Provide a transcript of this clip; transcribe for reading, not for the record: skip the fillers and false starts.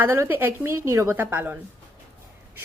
আদালতে ১ মিনিট নীরবতা পালন।